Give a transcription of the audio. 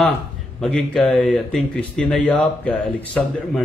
Maging kay Ting Christina Yap, kay Alexander.